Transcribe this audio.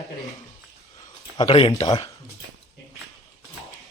ಆ ಕಡೆ 8?